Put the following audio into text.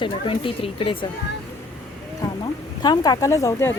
चला, 23 इकडेच. थांब हा. थांब, काकाला जाऊ दे आधी.